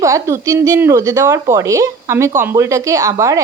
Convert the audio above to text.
বা 2-3 দিন রোদে দেওয়ার পরে আমি কম্বলটাকে আবার।